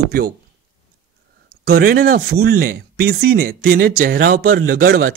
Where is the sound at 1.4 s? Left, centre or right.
Right.